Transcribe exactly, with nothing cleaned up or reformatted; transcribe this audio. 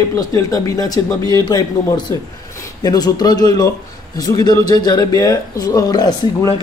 Plus delta બીના છેદમાં બી, એ ટાઈપનું મળશે. એનું સૂત્ર જોઈ લો. શું કીધેલું છે? જ્યારે બે રાશિ ગુણાકાર.